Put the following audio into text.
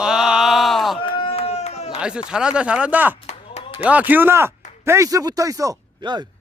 아, 나이스. 잘한다, 잘한다. 야, 기훈아, 베이스 붙어 있어. 야.